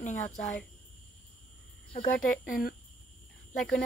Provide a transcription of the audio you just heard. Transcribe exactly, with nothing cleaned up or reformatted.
Outside. I got it in like when.